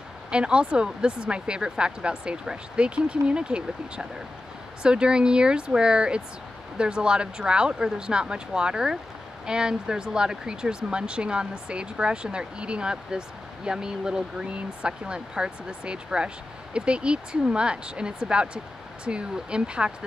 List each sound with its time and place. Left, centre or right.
0.3 s speech: centre